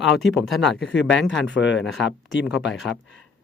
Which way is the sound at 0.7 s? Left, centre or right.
Left.